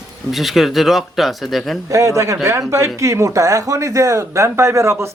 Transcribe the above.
বিশেষ করে যে রকটা আছে দেখেন, এই দেখেন ব্যান্ড পাইপ কি মোটা, এখনই যে ব্যান্ড পাইপের অবস্থা।